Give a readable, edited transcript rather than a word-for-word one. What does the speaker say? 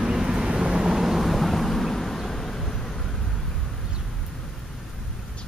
(no speech)